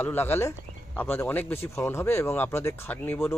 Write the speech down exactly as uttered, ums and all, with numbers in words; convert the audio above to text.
আলু লাগালে আপনাদের অনেক বেশি ফলন হবে এবং আপনাদের খাটনি বলুন।